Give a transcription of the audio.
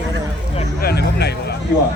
เอิ้นให้ผมได้บ่ครับ อยู่